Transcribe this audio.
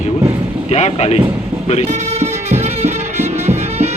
घेऊन त्या काळी.